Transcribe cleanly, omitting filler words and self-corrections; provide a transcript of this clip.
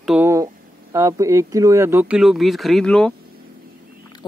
तो आप 1 किलो या 2 किलो बीज खरीद लो।